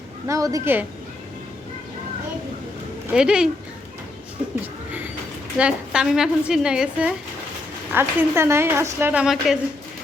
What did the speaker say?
না ওদিকে? এটাই। যাক, তামিম এখন চিনে গেছে, আর চিন্তা নাই। আসলে আর আমাকে।